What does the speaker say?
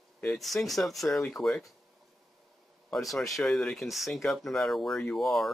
It syncs up fairly quick. I just want to show you that it can sync up no matter where you are.